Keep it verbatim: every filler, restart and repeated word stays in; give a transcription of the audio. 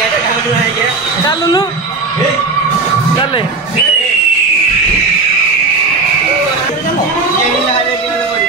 ଚାଲୁନୁ, ଚାଲେ।